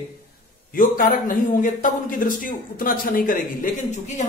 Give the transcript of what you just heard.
योग कारक नहीं होंगे, तब उनकी दृष्टि उतना अच्छा नहीं करेगी। लेकिन चूंकि यहां